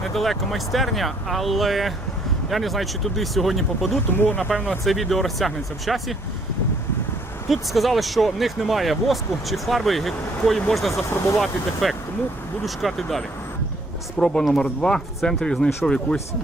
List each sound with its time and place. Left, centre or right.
0.1 s speech: centre
4.2 s speech: left
4.4 s speech: centre
4.9 s speech: centre
7.5 s speech: centre